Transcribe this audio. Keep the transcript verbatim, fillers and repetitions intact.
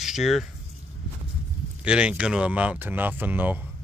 Year. It ain't gonna amount to nothing though.